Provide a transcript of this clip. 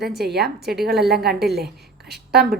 ചെയ്യാം. ചെടികളെല്ലാം കണ്ടില്ലേ, കഷ്ടം.